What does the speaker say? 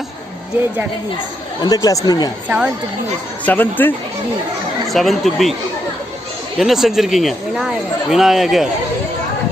J Jagadish. எந்த class நீங்கள்? Seventh B. Seventh B. Seventh B. என்ன செஞ்சுருக்கீங்க? விநாயகர். விநாயகர்.